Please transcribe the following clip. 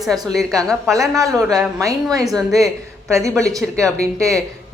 Sir சொல்லியிருக்காங்க. பல நாளோட மைண்ட் வைஸ் வந்து பிரதிபலிச்சிருக்கு அப்படின்ட்டு.